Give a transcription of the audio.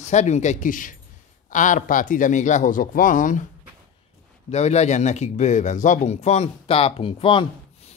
Szedünk egy kis árpát, ide még lehozok, van, de hogy legyen nekik bőven. Zabunk van, tápunk van.